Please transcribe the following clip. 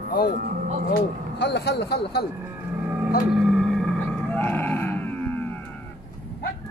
أو خله خله خله خله خله.